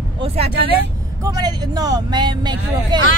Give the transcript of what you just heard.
O sea, que yo, ¿cómo le digo? No, me equivoqué.